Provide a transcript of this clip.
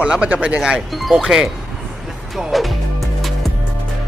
แล้วมันจะเป็นยังไง โอเค Let's go.